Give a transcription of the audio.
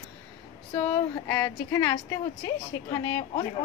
So যেখানে আসতে হচ্ছে সেখানে।